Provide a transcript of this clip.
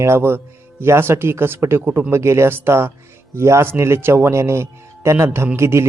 मिळावं यासाठी कसपटे कुटुंब गेले असता याच निलेश चव्हाण याने त्यांना धमकी दिली.